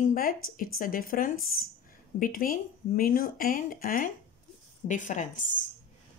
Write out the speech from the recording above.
But it's a difference between minuend and difference.